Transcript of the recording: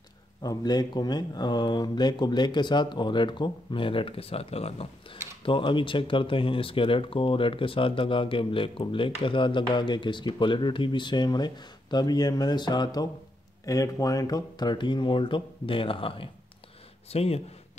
और ब्लैक को मैं ब्लैक को ब्लैक के साथ और रेड को मैं रेड के साथ लगाता हूँ। तो अभी चेक करते हैं इसके रेड को रेड के साथ लगा के, ब्लैक को ब्लैक के साथ लगा के कि इसकी पोलैरिटी भी सेम रहे। तभी ये मेरे साथ 8.13 वोल्ट दे रहा है, सही है।